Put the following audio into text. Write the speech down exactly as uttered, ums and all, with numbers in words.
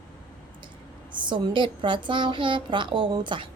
สมเด็จพระเจ้าห้าพระองค์จ้ะ